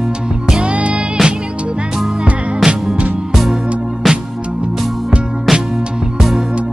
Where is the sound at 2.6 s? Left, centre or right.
Centre.